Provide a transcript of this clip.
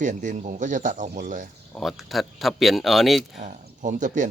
ปลี่ยนดินผมก็จะตัดออกหมดเลย อ๋อถ้าเปลี่ยนอ๋อนี่ ผมจะเปลี่ยน